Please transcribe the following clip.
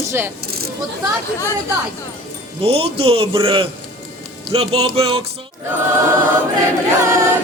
Вже. От так і передай. Ну, добре. Для баби Оксани.